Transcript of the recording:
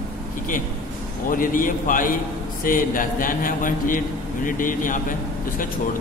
ठीक है। और यदि ये 5 से लेस देन है one digit, unit digit यहाँ पे, तो इसका छोड़।